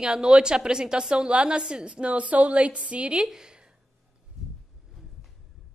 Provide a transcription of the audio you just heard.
À noite, a apresentação lá no Salt Lake City.